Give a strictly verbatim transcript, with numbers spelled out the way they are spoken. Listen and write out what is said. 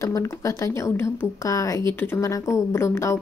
Temenku katanya udah buka kayak gitu, cuman aku belum tahu.